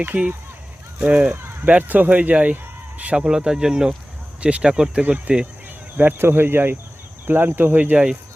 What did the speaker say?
দেখি ব্যর্থ হয়ে যায় সফলতার জন্য চেষ্টা করতে করতে ব্যর্থ হয়ে যায়, ক্লান্ত হয়ে যায়।